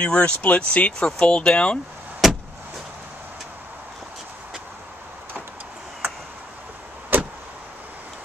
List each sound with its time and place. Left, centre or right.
0.0 s speech: left
2.2 s vehicle: centre
7.1 s vehicle: right